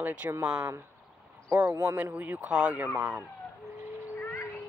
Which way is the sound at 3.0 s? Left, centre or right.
Right.